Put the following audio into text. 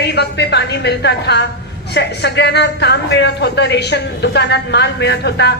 वक्त पे पाणी मिळता था, सगळ्यांना काम मिळत होतं, रेशन दुकानात माल मिळत होता.